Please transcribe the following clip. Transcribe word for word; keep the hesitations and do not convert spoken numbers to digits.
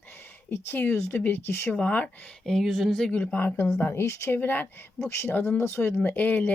İki yüzlü bir kişi var. E, yüzünüze gülüp arkanızdan iş çeviren. Bu kişinin adında soyadında E L.